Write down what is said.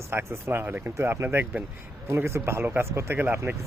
Success না হলে। কিন্তু আপনি দেখবেন কোনো কিছু ভালো কাজ করতে গেলে আপনি কিছু